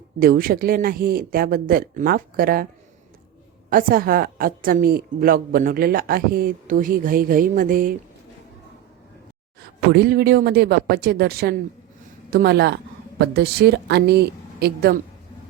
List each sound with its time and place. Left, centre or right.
0.2 s a woman's voice: right
3.7 s a woman's voice: right
9.6 s a woman's voice: right